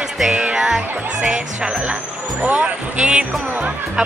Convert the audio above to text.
Ir a conocer, shalala, o ir como a